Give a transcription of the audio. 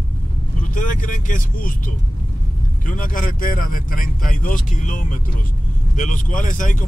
Pero ¿ustedes creen que es justo que una carretera de 32 kilómetros, de los cuales hay como